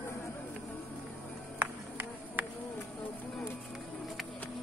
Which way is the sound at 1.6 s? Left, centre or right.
Right.